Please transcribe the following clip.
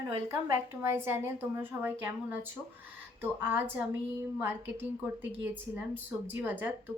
Welcome back to my channel. তোমরা সবাই কেমন আছো? তো আজ আমি মার্কেটিং করতে গিয়েছিলাম সবজি বাজার। তো